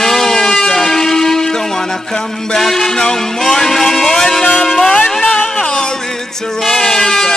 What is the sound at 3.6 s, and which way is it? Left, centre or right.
Vehicle, centre.